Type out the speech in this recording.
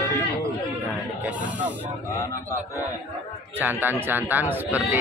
Nah, ini guys. Jantan-jantan seperti